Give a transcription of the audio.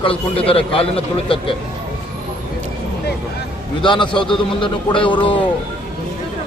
ಕಳೆದುಕೊಂಡಿದ್ದಾರೆ ಕಾಲಿನ ತುಳಿತಕ್ಕೆ. ವಿಧಾನಸೌಧದ ಮುಂದೆನೂ ಕೂಡ ಇವರು.